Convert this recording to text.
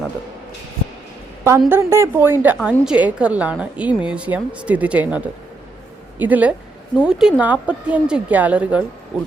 12.5 ഏക്കറിലാണ് ഈ മ്യൂസിയം സ്ഥിതി ചെയ്യുന്നത്. ഇതിൽ 145 ഗ്യാലറികൾ.